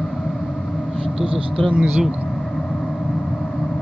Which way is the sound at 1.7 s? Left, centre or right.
Right.